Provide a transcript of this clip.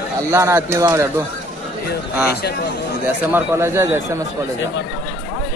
ಅಲ್ಲ ಅಣ್ಣ, ಹತ್ತನೇದ ನೋಡಿ ಎರಡು. ಹಾಂ, ಇದು SMR college, ಇದು SMS college.